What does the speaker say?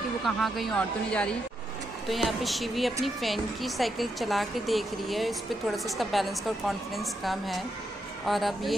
कि वो कहाँ कहीं और तो नहीं जा रही। तो यहाँ पे शिवी अपनी फ्रेंड की साइकिल चला के देख रही है, इस पर थोड़ा सा इसका बैलेंस का और कॉन्फिडेंस कम है। और अब ये।